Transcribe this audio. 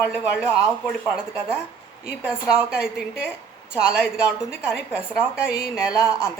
వాళ్ళు ఆవు పొడి పడదు కదా, ఈ పెసరావకాయ తింటే చాలా ఇదిగా ఉంటుంది. కానీ పెసరావకాయ నెల అంత.